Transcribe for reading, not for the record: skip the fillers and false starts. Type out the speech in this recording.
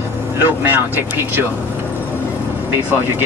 Look now, take picture before you get.